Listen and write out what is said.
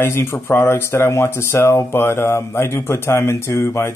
For products that I want to sell, but I do put time into my